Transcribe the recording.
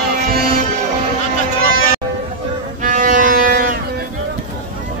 (no speech)